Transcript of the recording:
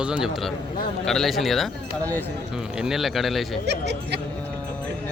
Thousand చెప్తున్నారు. కడలేసింది కదా? కడలేసింది. ఎన్ని నెలల కడలేసి?